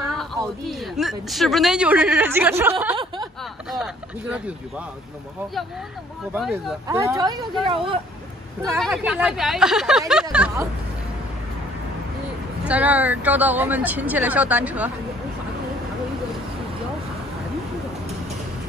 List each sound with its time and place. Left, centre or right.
0.4 s a man's voice: centre
6.3 s speech: centre
8.6 s a man's voice: centre
12.6 s a man's voice: centre